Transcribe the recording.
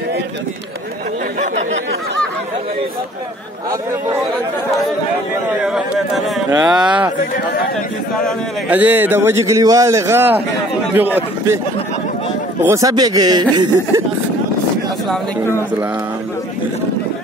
हाँ अजय د وجه کلیوال ښه غوسه پې کوي۔ السلام علیکم۔ السلام۔